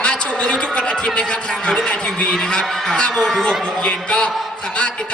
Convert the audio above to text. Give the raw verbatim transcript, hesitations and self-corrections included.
มารถชมได้ทุกๆวันอาทิตย์นะครับ ทางโมเดิร์นไนน์ทีวีนะครับห้าโมงถึงหกโมงเย็นก็สามารถติดตาม